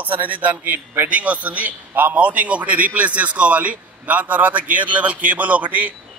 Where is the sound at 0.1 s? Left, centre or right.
Right.